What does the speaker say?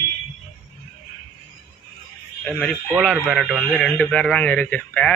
அதே மாதிரி polar farad வந்து 2 பேர் தாங்க இருக்குது.